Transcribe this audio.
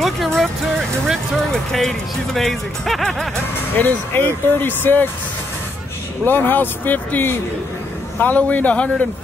Book your room tour with Katie. She's amazing. It is 8:36. Blumhouse 50, Halloween 100.